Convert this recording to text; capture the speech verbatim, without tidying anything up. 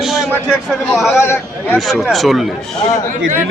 দুশো চল্লিশ।